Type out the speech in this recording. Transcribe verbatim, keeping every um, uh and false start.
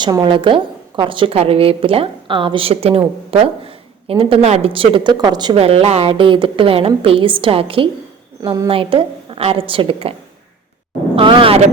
പച്ചമുളക്, കുറച്ച് കറിവേപ്പില, ആവശ്യത്തിന് ഉപ്പ്. എന്നിട്ടൊന്ന് അടിച്ചെടുത്ത് കുറച്ച് വെള്ളം ആഡ് ചെയ്തിട്ട് വേണം പേസ്റ്റാക്കി നന്നായിട്ട് അരച്ചെടുക്കാൻ. ആ അര.